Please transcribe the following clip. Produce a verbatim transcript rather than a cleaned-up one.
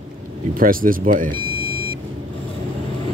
You press this button.